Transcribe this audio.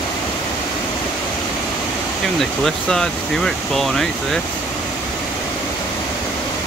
Even the cliffside, see where it's falling out, this.